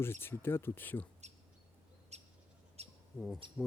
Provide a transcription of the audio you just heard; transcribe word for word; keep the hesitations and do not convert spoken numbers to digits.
Вже цвіте тут все. О,